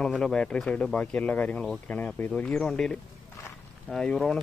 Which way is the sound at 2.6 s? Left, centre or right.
Centre.